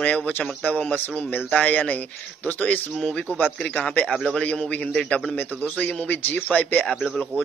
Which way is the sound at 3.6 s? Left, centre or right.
Centre.